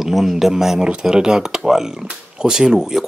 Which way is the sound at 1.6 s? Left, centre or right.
Centre.